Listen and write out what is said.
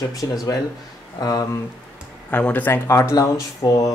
Description as well. I want to thank ArtLounge for